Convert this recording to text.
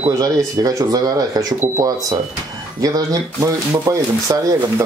Такой жаре я хочу загорать, хочу купаться. Я даже не... Мы поедем с Олегом, да.